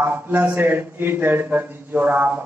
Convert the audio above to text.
आप +8 ऐड कर दीजिए और आप।